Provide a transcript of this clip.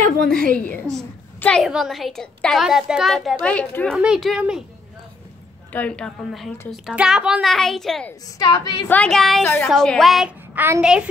Dab on the haters. Dab on the haters. Dab, dab, dab, dab, dab, dab, Wait, do it on me, do it on me. Don't dab on the haters. Dab on the haters. Dab is Bye guys. So and if.